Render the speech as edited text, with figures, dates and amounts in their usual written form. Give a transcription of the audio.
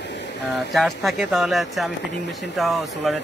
Charge থাকে তাহলে হচ্ছে আমি ফিডিং মেশিনটাও সোলারে।